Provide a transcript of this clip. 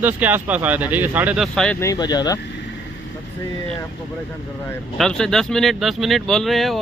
10 के आसपास आए थे, ठीक है, 10:30 शायद नहीं बजा था। तब से ये हमको परेशान कर रहा है, तब से 10 मिनट 10 मिनट बोल रहे हैं।